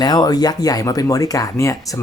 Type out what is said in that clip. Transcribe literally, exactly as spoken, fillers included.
แล้วเอายักษ์ใหญ่มาเป็นบอดี้การ์ดเนี่ยส